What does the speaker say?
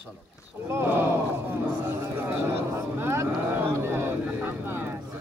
صلوات. اللهم صل علی محمد و آل محمد.